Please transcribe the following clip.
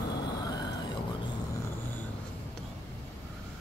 요거는.